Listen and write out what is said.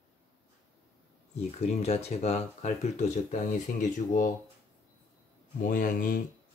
이 그림 자체가 갈필도 적당히 생겨주고 모양이.